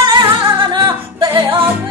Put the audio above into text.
Lejana de.